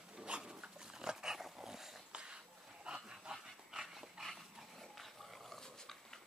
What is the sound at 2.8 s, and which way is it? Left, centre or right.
Dog, right.